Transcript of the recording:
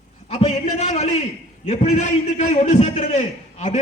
அப்ப என்னதான் வழி, எப்படிதான் இந்துக்களை ஒண்ணு சேர்த்துறது?